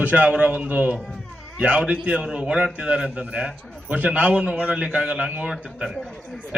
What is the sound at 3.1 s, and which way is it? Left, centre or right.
A man's voice, right.